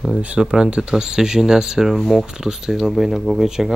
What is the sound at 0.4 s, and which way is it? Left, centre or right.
Speech, centre.